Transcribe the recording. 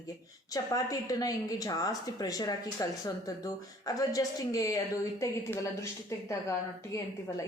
ಚಪಾತಿ ಹಿಟ್ಟನ್ನ ಹಿಂಗೆ ಜಾಸ್ತಿ ಪ್ರೆಷರ್ ಹಾಕಿ ಕಲಸೋವಂಥದ್ದು, ಅಥವಾ ಜಸ್ಟ್ ಹಿಂಗೆ ಅದು ಇದು ತೆಗಿತೀವಲ್ಲ, ದೃಷ್ಟಿ ತೆಗೆದಾಗ ನೊಟ್ಟಿಗೆ ಅಂತೀವಲ್ಲ.